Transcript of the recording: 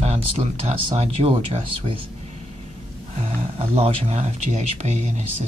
Found slumped outside your address with a large amount of GHB in his